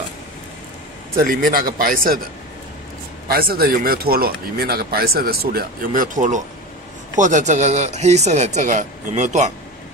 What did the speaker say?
这里面那个白色的，白色的有没有脱落？里面那个白色的塑料有没有脱落？或者这个黑色的这个有没有断？